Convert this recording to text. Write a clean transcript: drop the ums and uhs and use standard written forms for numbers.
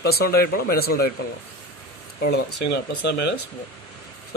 Plus one divide பண்ணலாம், minus one divide பண்ணலாம், அவ்வளோதான், சரிங்களா? Plus or minus one.